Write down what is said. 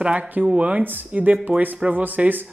Aqui o antes e depois para vocês.